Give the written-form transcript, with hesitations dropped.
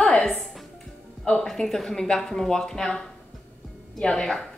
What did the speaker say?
Oh, I think they're coming back from a walk now. Yeah, they are.